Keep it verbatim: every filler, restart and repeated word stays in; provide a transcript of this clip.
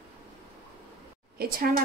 हे छान.